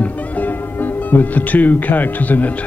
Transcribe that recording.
with the two characters in it.